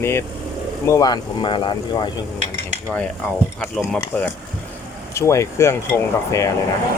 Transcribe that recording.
นี่ เมื่อวานผมมาร้านพี่อ้อยช่วงกลางวันเห็นพี่อ้อยเอาพัดลมมาเปิด ช่วยเครื่องชงกาแฟเลยนะ